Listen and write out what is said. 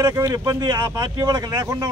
రకమైన ఇబ్బంది ఆ పార్టీ వాళ్ళకి లేకుండా.